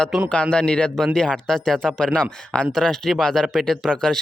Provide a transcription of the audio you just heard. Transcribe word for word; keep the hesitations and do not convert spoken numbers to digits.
भारतातून कांदा निर्यातबंदी हटताच त्याचा परिणाम आंतरराष्ट्रीय बाजारपेठेत प्रकर्षाने.